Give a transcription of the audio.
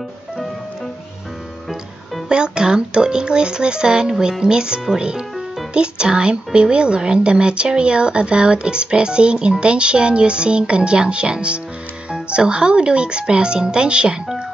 Welcome to English lesson with Miss Puri. This time we will learn the material about expressing intention using conjunctions. So how do we express intention?